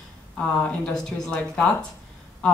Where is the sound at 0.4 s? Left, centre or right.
Centre.